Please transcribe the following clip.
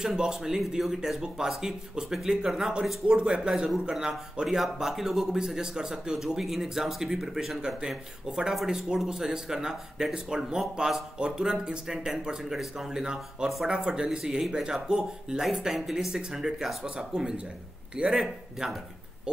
Box में link दी होगी Testbook pass की, उस पर क्लिक करना और इस कोड को अप्लाई जरूर करना। और ये आप बाकी लोगों को भी सजेस्ट कर सकते हो जो भी इन एग्जाम्स की भी प्रिपरेशन करते हैं, और फटाफट इस कोड को सजेस्ट करना, that is called mock pass, और तुरंत इंस्टेंट 10% का डिस्काउंट लेना और फटाफट जल्दी से यही बैच आपको लाइफ टाइम के लिए 600 के आसपास आपको मिल जाएगा। क्लियर है? ध्यान रखें।